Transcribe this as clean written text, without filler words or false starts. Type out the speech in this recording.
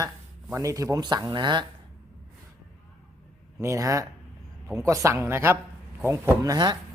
วันนี้ที่ผมสั่งนะฮะ นี่นะฮะ ผมก็สั่งนะครับของผมนะฮะ